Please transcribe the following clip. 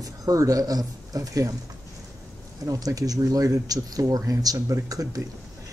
Heard of him. I don't think he's related to Thor Hansen, but it could be.